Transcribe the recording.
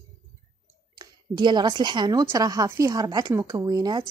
ديال راس الحانوت راها فيها 4 المكونات.